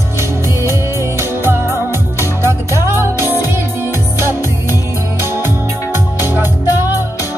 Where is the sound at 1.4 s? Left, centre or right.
Right.